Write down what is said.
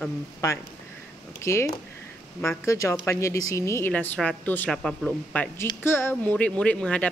4. Okey. Maka jawapannya di sini ialah 184. Jika murid-murid menghadapi